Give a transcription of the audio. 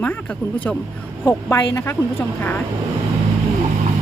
มากค่ะคุณผู้ชม6ใบนะคะ คุณผู้ชมคะ